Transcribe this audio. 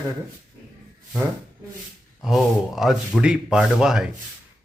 हां, हो, आज गुढी पाडवा आहे.